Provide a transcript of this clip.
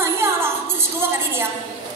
晓啦，你是讲我共你念。